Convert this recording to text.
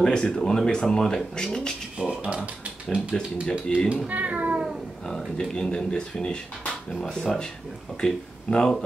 Best is to only make some noise like, or then just inject in, then just finish. Then massage. Okay. Now.